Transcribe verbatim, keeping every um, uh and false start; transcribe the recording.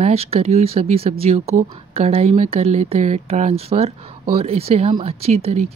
Mash करी हुई सभी सब्जियों को कढ़ाई में कर लेते हैं ट्रांसफ़र और इसे हम अच्छी तरीके।